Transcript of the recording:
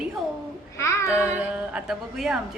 हो. तर आता बघूया आमची.